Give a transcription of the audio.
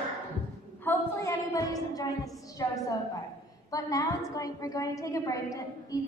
Hopefully everybody's enjoying this show so far. But now we're going to take a break to eat.